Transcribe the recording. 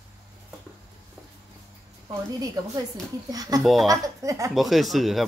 โอ้ ดีๆ ก็บ่เคยซื้อกินจ้า บ่ บ่เคยซื้อครับ